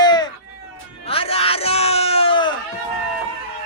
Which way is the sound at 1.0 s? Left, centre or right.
Centre.